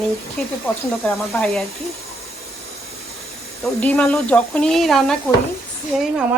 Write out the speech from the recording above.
খেতে পছন্দ করে আমার ভাই আর কি। তো ডিম আলু যখনই রান্না করি সেম আমার।